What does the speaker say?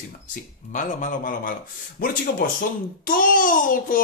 Sí, malo, malo, malo, malo. Bueno, chicos, pues son todo.